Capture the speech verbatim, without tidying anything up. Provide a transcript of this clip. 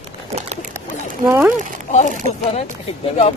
No? All of a sudden, he got.